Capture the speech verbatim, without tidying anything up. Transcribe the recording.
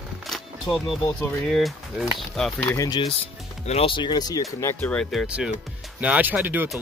twelve mil bolts over here is uh, for your hinges. And then also you're gonna see your connector right there too. Now I tried to do it the